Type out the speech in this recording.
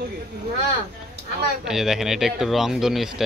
এই যে দেখেন, এটা একটু রংধনু স্টাইল।